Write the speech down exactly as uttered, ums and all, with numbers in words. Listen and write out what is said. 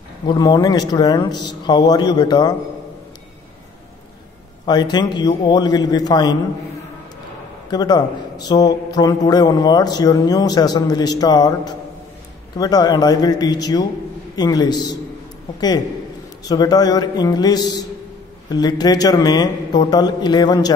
Good morning students, how are you beta? I think you all will be fine. Okay beta, so from today onwards your new session will start. Okay beta, and I will teach you English. Okay, so beta your English literature mein total eleven.